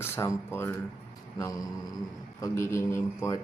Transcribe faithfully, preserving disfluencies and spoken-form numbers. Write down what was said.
Example ng pagiging important.